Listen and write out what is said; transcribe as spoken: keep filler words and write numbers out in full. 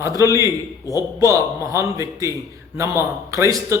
ಅದರಲ್ಲಿ ಒಬ್ಬ ಮಹಾನ್ ವ್ಯಕ್ತಿ ನಮ್ಮ ಕ್ರೈಸ್ತ.